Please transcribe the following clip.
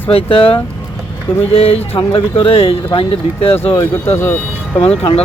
পাইতা তুমি যে এই ঠান্ডার ভিতরে এই যে পানিটা দিতে আসো, এই করতে আসো, তোমার ঠান্ডা।